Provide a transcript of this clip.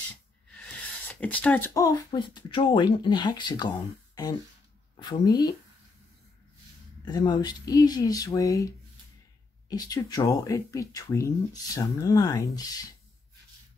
It starts off with drawing a hexagon, and for me the most easiest way is to draw it between some lines.